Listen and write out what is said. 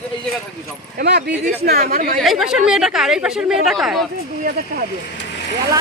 এই পাশের মেয়েটা কার? এই পাশের মেয়েটা কার? 2000 টাকা দিয়ে।